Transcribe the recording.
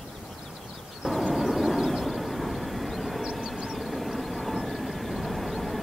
(no speech)